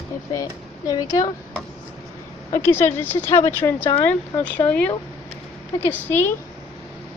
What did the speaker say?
There we go. Okay, so this is how it turns on. I'll show you. Okay, see?